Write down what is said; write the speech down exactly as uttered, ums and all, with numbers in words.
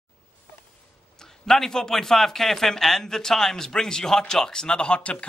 ninety-four point five K F M and The Times brings you Hot Jocks, another hot tip.